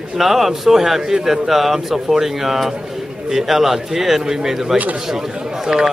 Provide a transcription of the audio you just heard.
Now I'm so happy that I'm supporting the LRT and we made the right decision. So.